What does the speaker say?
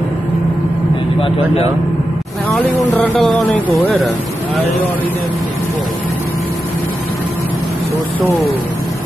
Nek oli ku rentel ngono iku ya. Ayo oline tipe. Susu.